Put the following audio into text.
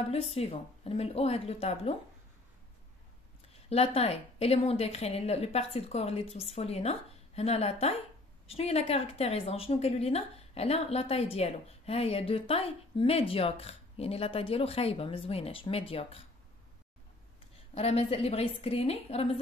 Tableau suivant. نملؤوا هاد le tableau. La taille, éléments décrits, les parties du corps اللي توصفوا لينا هنا. La taille، شنو هي la caractérisation؟ شنو قالوا لينا على la taille ديالو؟ ها هي de taille médiocre، يعني la taille ديالو خايبة، ما زويناش، médiocre. راه مازال اللي بغى يسكريني راه مازال.